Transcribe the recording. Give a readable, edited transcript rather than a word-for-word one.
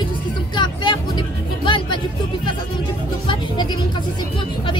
Tout ce qu'ils ont qu'à faire pour des bonnes, pas du tout, puis face à son du plutôt pas. La démocratie c'est point.